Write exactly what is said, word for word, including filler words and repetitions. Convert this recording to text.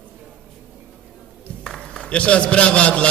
Jeszcze raz brawa dla